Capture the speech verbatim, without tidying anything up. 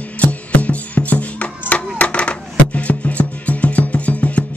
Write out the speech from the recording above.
(no speech)